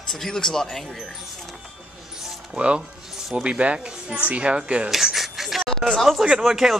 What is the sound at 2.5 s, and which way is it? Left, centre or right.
Speech, right.